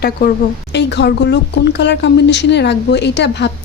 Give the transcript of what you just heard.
করব। এই ঘরগুলো কোন কালার কম্বিনেশনে রাখবো এটা ভাবতে।